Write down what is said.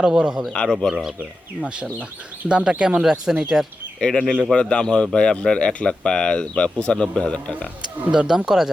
আরো বড় হবে। আরো বড় হবে। মাশাআল্লাহ। দামটা কেমন রাখছেন এটার? এটা নিলে পরে দাম হবে ভাই আপনার 1,95,000 টাকা। দরদাম করা।